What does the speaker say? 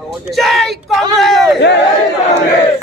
Jai Congress!